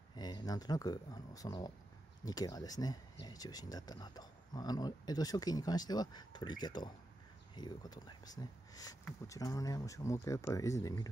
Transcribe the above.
なんとなくその2家がですね、中心だったなと。江戸初期に関しては鳥家ということになりますね。こちらのね、お城もう一回やっぱり絵図で見る。